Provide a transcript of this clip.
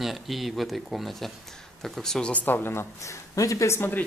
И в этой комнате, так как все заставлено. Ну и теперь смотрите.